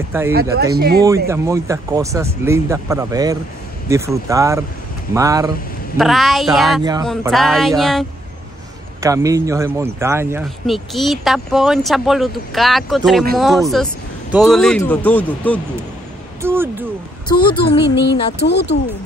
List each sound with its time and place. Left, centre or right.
0.3 s speech: right
1.0 s speech: centre
5.9 s speech: centre
6.8 s speech: centre
7.1 s speech: centre
9.0 s speech: centre
16.3 s speech: centre
17.3 s speech: centre
17.6 s music: left